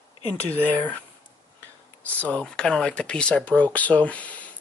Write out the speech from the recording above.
into there. So kind of like the piece I broke. So.